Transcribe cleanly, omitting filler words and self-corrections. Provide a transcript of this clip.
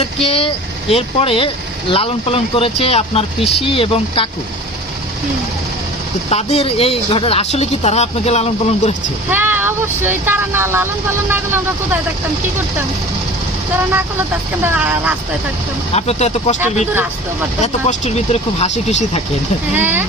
কে এরপরে লালন পালন করেছে আপনার পিসি এবং কাকু। তো তাদের এই ঘটনা আসলে কি তারা আপনাকে লালন পালন করেছে? হ্যাঁ অবশ্যই, তারা না লালন পালন না করলে আমরা কোথায় থাকতাম, কি করতাম? তারা না করলে তো আজকে আমরা রাস্তায় থাকতাম। আপনি তো এত কষ্টের ভিতরে, এত কষ্টের ভিতরে খুব হাসি খুশি থাকেন। হ্যাঁ।